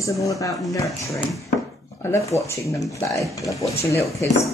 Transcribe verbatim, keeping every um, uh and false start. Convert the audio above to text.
I'm all about nurturing. I love watching them play. I love watching little kids.